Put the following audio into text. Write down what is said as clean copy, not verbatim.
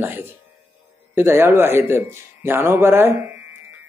आहेत, ते दयाळू आहेत. ज्ञानोबाराय.